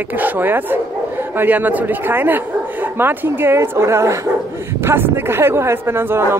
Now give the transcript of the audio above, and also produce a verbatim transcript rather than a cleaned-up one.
Weggescheuert, weil die haben natürlich keine Martingales oder passende Galgo-Halsbänder, sondern